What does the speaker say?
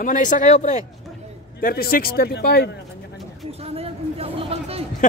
Tama na isa kayo, pre. 36-35.